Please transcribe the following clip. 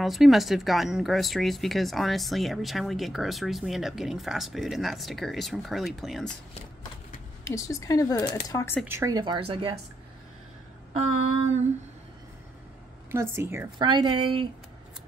We must have gotten groceries because honestly, every time we get groceries, we end up getting fast food, and that sticker is from Carly Plans. It's just kind of a toxic trait of ours, I guess. Let's see here. Friday.